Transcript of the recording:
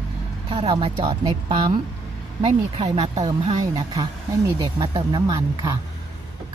ถ้าเรามาจอดในปั๊ม ไม่มีใครมาเติมให้นะคะ ไม่มีเด็กมาเติมน้ำมันค่ะ